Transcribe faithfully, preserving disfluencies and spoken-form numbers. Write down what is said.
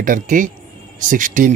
మీటర్కి sixteen.